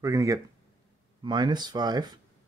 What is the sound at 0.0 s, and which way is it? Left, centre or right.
Speech, centre.